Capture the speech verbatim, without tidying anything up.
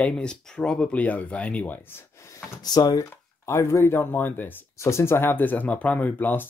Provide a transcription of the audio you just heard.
Game is probably over anyways. So I really don't mind this. So since I have this as my primary blaster,